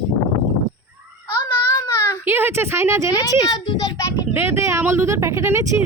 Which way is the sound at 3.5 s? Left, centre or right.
Left.